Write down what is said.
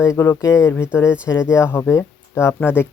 এগুলোকে এর ভিতরে ছেড়ে দেওয়া হবে। তো আপনারা দেখতে।